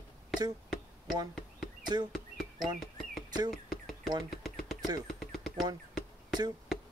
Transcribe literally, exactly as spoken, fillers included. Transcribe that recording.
Two, one, two, one, two, one, two, one, two.